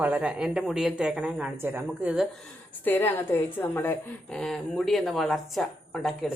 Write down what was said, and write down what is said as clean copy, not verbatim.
വളരെ എന്റെ മുടിയിൽ തേക്കണേ കാണിച്ചു തരാം. നമുക്കിത് സ്ഥിരം അങ്ങ് തേച്ച് നമ്മുടെ മുടി എന്ന വളർച്ച ഉണ്ടാക്കിയെടുക്കാം.